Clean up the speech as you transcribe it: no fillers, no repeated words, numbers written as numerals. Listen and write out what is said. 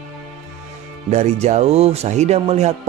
Dari jauh, Sahida melihat